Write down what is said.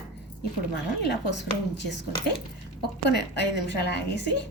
ఇప్పుడు మనం ఇలా పసుపులో ఉంచేసుకుంటే ఒక్క 5 నిమిషాలు ఆగేసి.